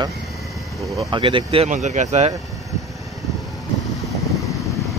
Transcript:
तो आगे देखते हैं मंजर कैसा है।